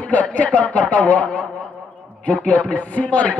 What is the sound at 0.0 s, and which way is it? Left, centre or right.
Speech, left.